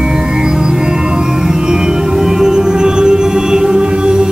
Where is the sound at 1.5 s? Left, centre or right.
Centre.